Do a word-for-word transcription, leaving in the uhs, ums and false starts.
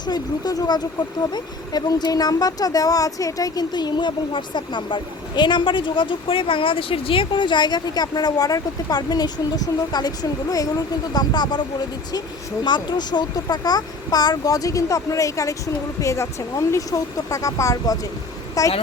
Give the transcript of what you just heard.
দ্রুত যোগাযোগ করতে হবে এবং যেই নাম্বারটা দেওয়া আছে এটাই কিন্তু ইমো এবং হোয়াটসঅ্যাপ নাম্বার। এই নাম্বারে যোগাযোগ করে বাংলাদেশের যে কোনো জায়গা থেকে আপনারা অর্ডার করতে পারবেন এই সুন্দর সুন্দর কালেকশনগুলো। এগুলোর কিন্তু দামটা আবারও বলে দিচ্ছি, মাত্র সত্তর টাকা পার গজে কিন্তু আপনারা এই কালেকশনগুলো পেয়ে যাচ্ছেন, অনলি সত্তর টাকা পার গজে। তাই।